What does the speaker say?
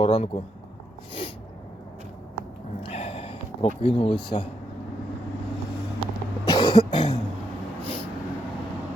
Ранку. Прокинулися.